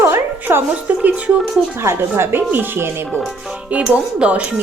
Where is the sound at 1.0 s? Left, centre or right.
Centre.